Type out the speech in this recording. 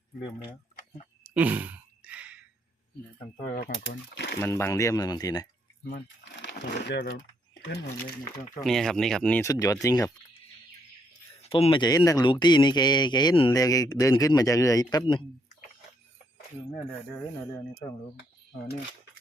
ลืมแล้ว เดี๋ยวต้องต้อยออกมาก่อน มันบางเลี่ยมเลยบางทีนะ มันเดี๋ยวเราเห็นหมดเลยนี่ก็ นี่ครับนี่ครับนี่สุดยอดจริงครับ ผมไม่จะเห็นนักลูกที่นี่แกเห็นแล้วแกเดินขึ้นมาจากเรืออีกแป๊บนึง ลืมแน่เลยเดี๋ยวเห็นเรื่องนี้ต้องรู้อ๋อนี่